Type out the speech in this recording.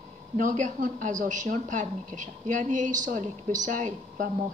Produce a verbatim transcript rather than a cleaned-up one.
ناگهان از آشیان پر می‌کشد. یعنی ای سالک به سعی و.